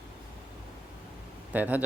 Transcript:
แต่ถ้าจะ